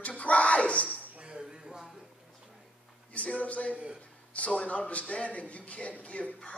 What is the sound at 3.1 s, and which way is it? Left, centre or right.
A man's voice, left.